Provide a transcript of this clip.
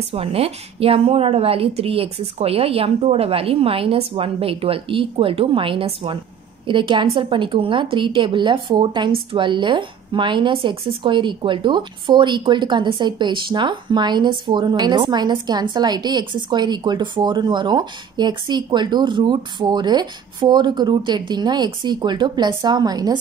ஒன்று. M ஒனோட value 3 x square, M டூவோட value minus 1 by 12 equal to minus 1. இதை cancel பண்ணிக்கோங்க. த்ரீ டேபிளில் 4 times 12 minus x square equal to 4 equal to அந்த side போயிடுச்சுன்னா minus ஃபோர்னு, minus minus cancel ஆகிட்டு X square equal to ஃபோர்னு வரும். X equal to root 4. ஃபோருக்கு ரூட் எடுத்திங்கன்னா X equal to plus or minus.